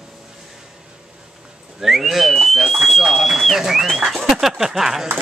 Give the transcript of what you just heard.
There it is. That's the saw.